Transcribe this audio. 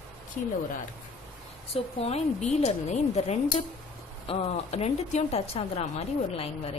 கீழே ஒரு arc. So point பிலேருந்து இந்த ரெண்டுத்தையும் டச் ஆகுற மாதிரி ஒரு லைன் வரையும்.